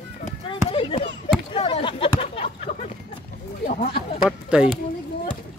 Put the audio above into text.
Patay.